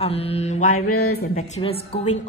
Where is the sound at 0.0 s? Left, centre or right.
Left.